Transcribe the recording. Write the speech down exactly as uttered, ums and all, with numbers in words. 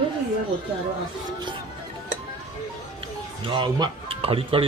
あー、うまい。カリカリ。